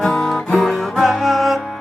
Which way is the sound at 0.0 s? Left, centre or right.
Centre.